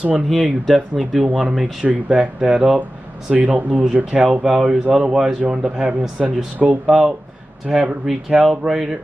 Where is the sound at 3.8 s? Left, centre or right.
Centre.